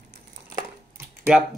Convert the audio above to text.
Yep,